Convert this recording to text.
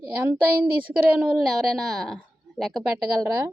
ఎంత అయింది ఇసుక రేణువులను ఎవరైనా లెక్క పెట్టగలరా?